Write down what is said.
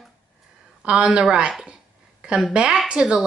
on the right. Come back to the